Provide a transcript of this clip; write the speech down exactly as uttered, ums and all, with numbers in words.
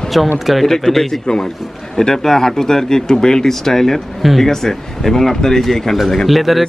চমৎকার। এটা একটু ব্যতিক্রম আর কি। এটা আপনার হাঁটুতে আর কি একটু বেল্ট স্টাইলের, ঠিক আছে। এবং আপনার এই যে এইখানটা দেখেন লেদারের।